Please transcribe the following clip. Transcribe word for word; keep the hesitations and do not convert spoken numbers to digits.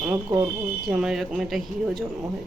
আমার গর্ব যে আমার এরকম একটা হিরো জন্ম হয়েছে।